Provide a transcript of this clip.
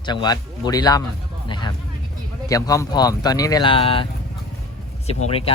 จังหวัดบุรีรัมย์นะครับ เตรียมความพร้อมตอนนี้เวลา 16 นาฬิกา